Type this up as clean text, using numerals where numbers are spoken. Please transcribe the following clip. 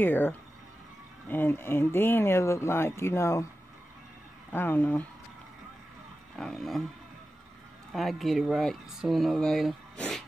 Here. And then it look like, you know, I don't know. I get it right sooner or later.